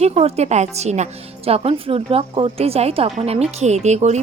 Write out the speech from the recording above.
করতে পারছি না। যখন ফুড ব্লগ করতে যাই তখন আমি খেয়ে দিয়ে করি।